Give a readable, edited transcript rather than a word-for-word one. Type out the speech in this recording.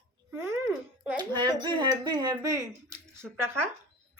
Heavy heavy heavy. স্যুপটা খা।